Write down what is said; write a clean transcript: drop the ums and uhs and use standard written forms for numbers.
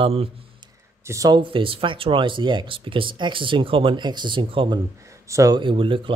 To solve this, factorize the x, because x is in common, x is in common. So it will look